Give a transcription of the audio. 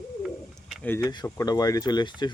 এই যে সবকটা বাইরে চলে এসছে।